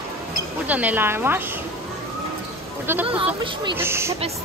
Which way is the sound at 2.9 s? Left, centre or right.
Centre.